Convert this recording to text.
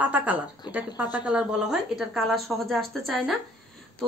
পাতা কালার, এটাকে পাতা কালার বলা হয়। এটার কালার সহজে আসতে চায় না। তো।